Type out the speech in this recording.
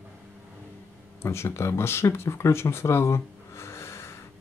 Значит, об ошибке включим сразу.